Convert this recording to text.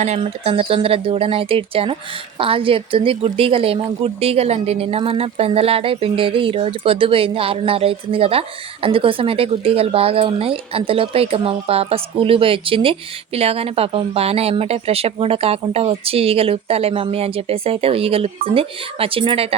ఎమ్మటే తొందర తొందర దూడనైతే ఇచ్చాను. పాలు చెప్తుంది. గుడ్డీగలు ఏమో గుడ్డీగలు అండి. నిన్న మొన్న పెందలాడే పిండేది, ఈరోజు పొద్దుపోయింది, 6:30 అవుతుంది కదా, అందుకోసం అయితే గుడ్డీగలు బాగా ఉన్నాయి. అంతలోపే ఇక మా పాప స్కూల్కి పోయి వచ్చింది. పిలవగానే పాపం బాగానే ఎమ్మటే ఫ్రెష్ అప్ కూడా కాకుండా వచ్చి ఈగలు ఊపుతాలే మమ్మీ అని చెప్పేసి అయితే ఈగలు ఊపుతుంది. మా చిన్నోడైతే.